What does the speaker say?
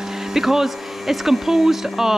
Because it's composed of